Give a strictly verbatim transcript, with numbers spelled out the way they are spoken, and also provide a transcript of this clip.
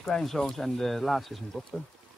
Kleinzoons en de laatste is een dochter.